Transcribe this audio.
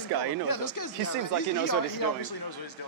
Guy, he knows. He seems like he knows what he's doing. Obviously knows what he's doing.